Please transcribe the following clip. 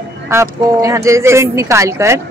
आपको प्रिंट निकाल कर।